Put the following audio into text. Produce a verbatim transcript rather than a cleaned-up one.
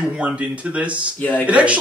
Shoehorned into this. Yeah, I agree. It actually.